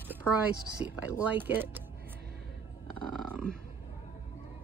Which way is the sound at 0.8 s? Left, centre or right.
Centre.